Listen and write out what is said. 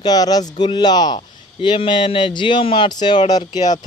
का रसगुल्ला, ये मैंने जियो मार्ट से ऑर्डर किया था।